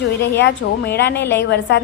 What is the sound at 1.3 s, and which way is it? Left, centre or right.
Speech, left.